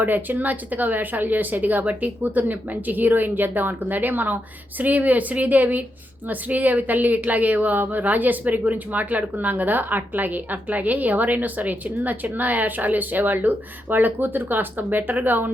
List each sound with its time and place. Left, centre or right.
0.0 s a woman's voice: right